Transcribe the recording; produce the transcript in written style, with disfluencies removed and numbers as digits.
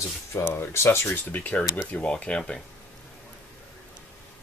Of accessories to be carried with you while camping.